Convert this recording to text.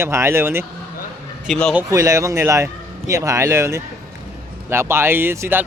ยบหายเลยวันนี้ ทีมเราเขาคุยอะไรกันบ้างในไลน์เงียบหายเลยวันนี้ แล้วไปซิดัต